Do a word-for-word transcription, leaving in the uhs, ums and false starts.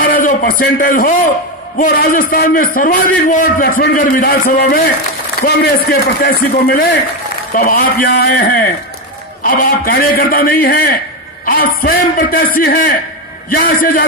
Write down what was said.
जो परसेंटेज हो वो राजस्थान में सर्वाधिक वोट लक्ष्मणगढ़ विधानसभा में कांग्रेस के प्रत्याशी को मिले। तो अब आप यहां आए हैं, अब आप कार्यकर्ता नहीं हैं, आप स्वयं प्रत्याशी हैं। यहां से।